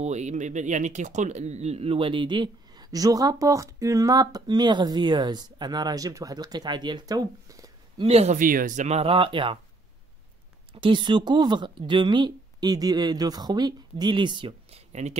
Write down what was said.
يعني كيقول لوالديه: je rapporte une nappe merveilleuse، أنا راه جبت واحد القطعة ديال الثوب merveilleuse، زعما رائعة، qui se couvre de mets et de fruits délicieux، يعني.